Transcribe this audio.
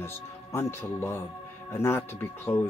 Unto love, and not to be closed.